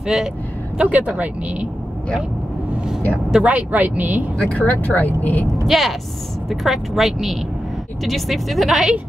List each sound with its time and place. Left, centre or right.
0.0 s speech: centre
0.7 s speech: right
3.4 s speech: right
4.4 s speech: left
5.7 s a woman's voice: centre